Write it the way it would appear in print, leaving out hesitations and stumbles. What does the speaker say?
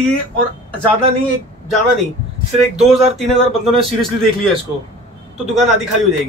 और ज्यादा नहीं, सिर्फ एक 2000-3000 बंदों ने सीरियसली देख लिया इसको, तो दुकान आधी खाली हो जाएगी।